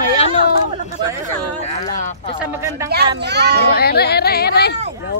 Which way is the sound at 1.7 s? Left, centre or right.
Left.